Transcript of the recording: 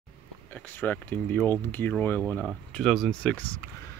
Extracting the old gear oil on a 2006.